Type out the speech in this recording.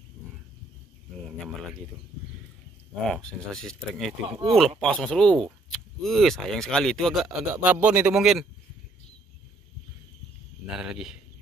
Nyamar lagi itu. Oh, sensasi strike-nya itu. Lepas Mas Bro. Sayang sekali itu agak babon itu mungkin. Benar lagi.